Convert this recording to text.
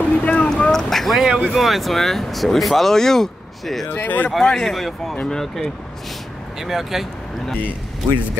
Me down, bro. Where the hell we going, twin? Shit, we follow you. Shit. Jay, where the party at? MLK. MLK? Yeah, we just